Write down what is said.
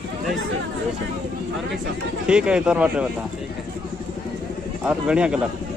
और कैसा? ठीक है, तोर बाटे बता। ठीक है। और बढ़िया गला।